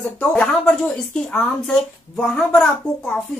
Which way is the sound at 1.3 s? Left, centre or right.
Centre.